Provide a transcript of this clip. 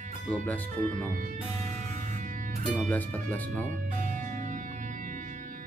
12 10 0, 15 14 0.